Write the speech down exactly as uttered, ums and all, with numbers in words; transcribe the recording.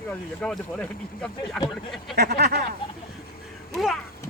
가지고 영감한테 보내. 영감 약 올리게. 우와!